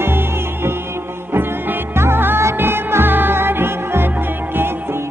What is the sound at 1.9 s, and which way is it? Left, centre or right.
Music, right.